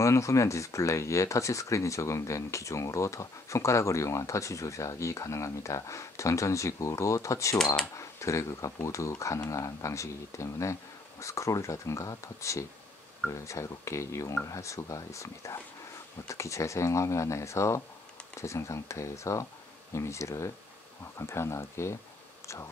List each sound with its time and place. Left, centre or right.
0.0 s speech: left